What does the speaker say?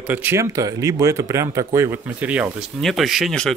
Это чем-то, либо это прям такой вот материал. То есть нет ощущения, что это